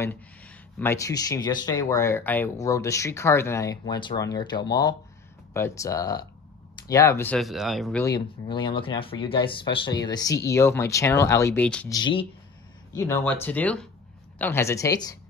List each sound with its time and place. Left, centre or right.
0.7 s speech: centre
8.0 s speech: centre
12.0 s speech: centre